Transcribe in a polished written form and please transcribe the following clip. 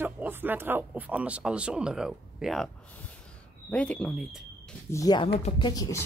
Of met Ro, of anders alles zonder Ro. Ja, weet ik nog niet. Ja, mijn pakketje is